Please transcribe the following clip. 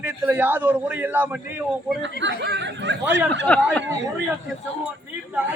புண்ணியத்துல யாவது ஒரு குறை இல்லாம நீ உன் குறை நோயற்ற வாய்வு, குறையற்ற செல்வம், நீண்ட.